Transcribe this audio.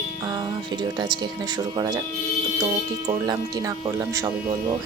ভিডিওটা আজকে এখানে শুরু করা যাক। তো কি করলাম কি না করলাম সবই বলবো।